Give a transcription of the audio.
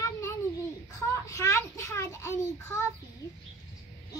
Hadn't had any coffee.